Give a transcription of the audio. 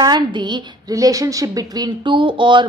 The relationship between two or